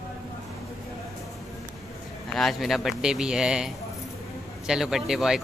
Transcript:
और आज मेरा बर्थडे भी है। चलो बर्थडे बॉय।